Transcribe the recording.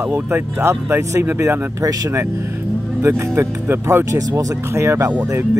Well, they seem to be under the impression that the protest wasn't clear about what their